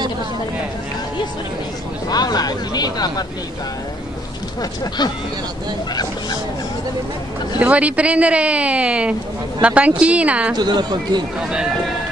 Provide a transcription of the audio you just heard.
Paola, è finita la partita, eh. Devo riprendere la panchina. Della panchina.